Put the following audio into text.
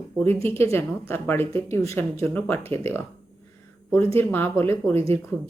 পরিধিকে যেন তার বাড়িতে টিউশনের জন্য পাঠিয়ে দেওয়া হয়। পরিধির মা বলে পরিধির খুব